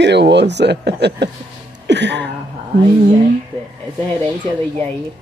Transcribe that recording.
Hermosa. Ajá, y esa es herencia de Yair.